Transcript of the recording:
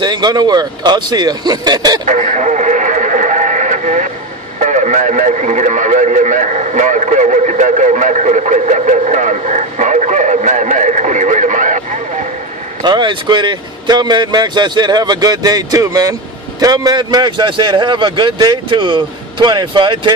Ain't gonna work. I'll see you. All right, Mad Max, you can get in my radio, man. My squad, watch your back old Max would have clicked up that time. My squad, Mad Max, Squiddy, read him out. All right, Squiddy. Tell Mad Max I said have a good day too, man. Tell Mad Max I said have a good day too. 25, 10.